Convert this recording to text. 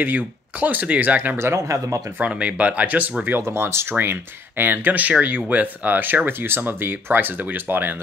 Give you close to the exact numbers. I don't have them up in front of me, but I just revealed them on stream and going to share with you some of the prices that we just bought in.